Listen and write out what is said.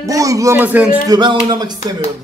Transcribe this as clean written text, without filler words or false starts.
Bu uygulama seni tutuyor. Ben oynamak istemiyorum.